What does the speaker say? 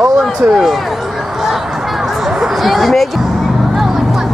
0-2. You make.